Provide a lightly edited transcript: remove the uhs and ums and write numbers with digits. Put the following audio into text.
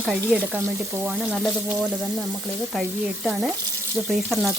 കഴുകിയെടുക്കാൻ വേണ്ടി പോവുകയാണ്. നല്ലതുപോലെ തന്നെ നമുക്കിത് കഴുകിയിട്ടാണ് ഇത് ഫ്രീസറിനകത്ത്.